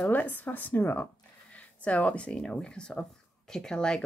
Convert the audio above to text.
So let's fasten her up. So obviously, you know, we can sort of kick her leg.